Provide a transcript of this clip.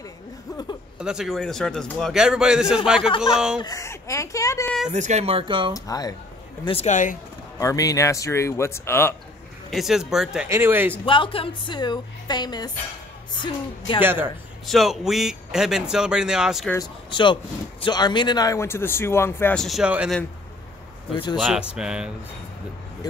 That's a good way to start this vlog. Hey, everybody, this is Michael Colon. And Candace. And this guy, Marco. Hi. And this guy, Armin Nassery, what's up? It's his birthday. Anyways. Welcome to Famous Together. So we have been celebrating the Oscars. So Armin and I went to the Sue Wong fashion show, and then we went to the class, man.